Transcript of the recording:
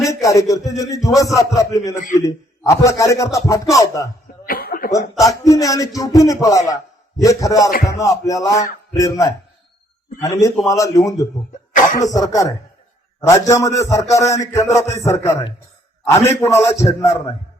अनेक कार्यकर्ते ज्यांनी दिवस रात्र आपली मेहनत केली. आपला कार्यकर्ता फाटका होता, पण ताकदीने आणि चिवटीने पळाला. हे खऱ्या अर्थानं आपल्याला प्रेरणा आहे. आणि मी तुम्हाला लिहून देतो, आपलं सरकार आहे, राज्यामध्ये सरकार आहे आणि केंद्रातही सरकार आहे. आम्ही कोणाला छेडणार नाही.